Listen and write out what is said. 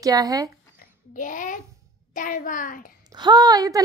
क्या है? ये तलवार। हाँ, ये।